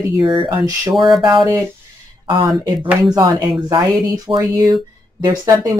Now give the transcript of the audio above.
You're unsure about it. It brings on anxiety for you. There's something